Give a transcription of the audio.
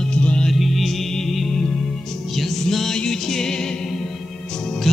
Творил. Я знаю тех,